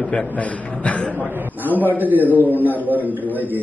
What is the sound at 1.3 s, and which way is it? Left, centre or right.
A man's voice, right.